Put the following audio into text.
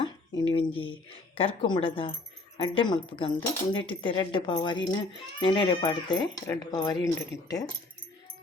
ಇನಿ ಒಂಜಿ ಕರ್ಕುಮುಡದ ಅಡ್ಡೆ ಮಲ್ಪುಗಂದು. ಉಂದೆಟ್ಟಿತ್ತೆ ರಡ್ಡ್ ಪಾವು ಅರಿನ್ ನೆನೆರೆ ಪಾಡ್ದೆ, ರಡ್ಡ್ ಪಾವು ಅರಿ ಉಂಡು ನೆಟ್ಟ್.